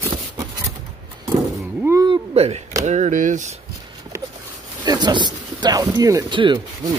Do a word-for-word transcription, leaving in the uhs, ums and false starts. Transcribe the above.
Woo, baby, there it is. It's a stout unit too. Let me